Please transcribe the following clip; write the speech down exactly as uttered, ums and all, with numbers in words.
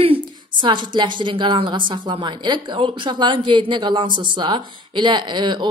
Sakitləşdirin, qaranlığa saxlamayın. Elə uşaqların qeydinə qalansınızsa, elə e, o.